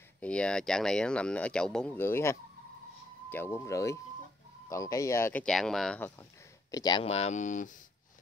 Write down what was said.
Thì chạng này nó nằm ở chậu 4,5 ha, chậu 4,5. Còn cái chạng mà.